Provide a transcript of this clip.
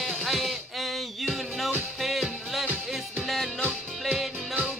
I and you no play left is left, no play no.